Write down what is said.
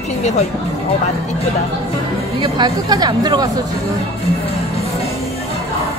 피는 게 더 이쁘다. 이게 발끝까지 안 들어갔어 지금.